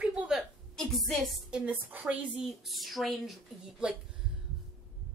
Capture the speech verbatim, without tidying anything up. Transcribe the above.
People that exist in this crazy, strange, like,